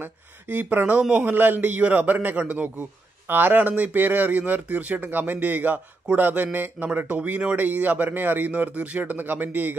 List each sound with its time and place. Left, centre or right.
0.0 s a man's voice: right